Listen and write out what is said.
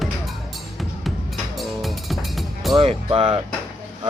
โอ้ย ปลา